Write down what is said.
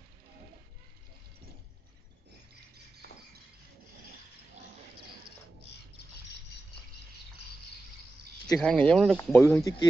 Chiếc hang này giống nó bự hơn chiếc kia.